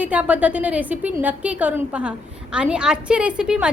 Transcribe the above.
त्या पद्धतीने रेसिपी नक्की करून पहा. आणि आजची रेसिपी.